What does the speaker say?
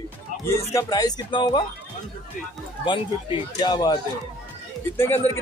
ये इसका प्राइस कितना होगा? 150। क्या बात है। कितने के अंदर?